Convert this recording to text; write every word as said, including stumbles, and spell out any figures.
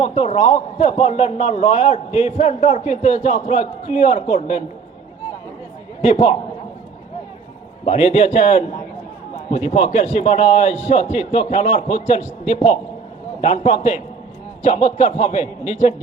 তো রাখতে পারলেন না লয়ার ডিফেন্ডার, কিন্তু যাত্রা ক্লিয়ার করলেন। দীপক বাড়িয়ে দিয়েছেন প্রতিপক্ষের সীমানায়, সতীর্থ খেলোয়াড় খুঁজছেন দীপক ডান প্রান্তে চমৎকার ভাবে নিজের।